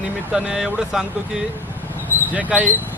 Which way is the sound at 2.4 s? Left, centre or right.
Centre.